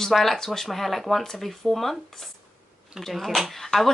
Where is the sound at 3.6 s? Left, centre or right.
Centre.